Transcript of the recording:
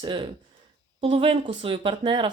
половинку свою партнера.